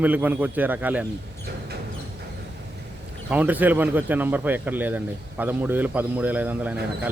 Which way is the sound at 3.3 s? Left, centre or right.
Centre.